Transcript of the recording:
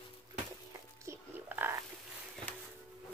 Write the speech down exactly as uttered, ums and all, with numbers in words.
Look at how cute you are.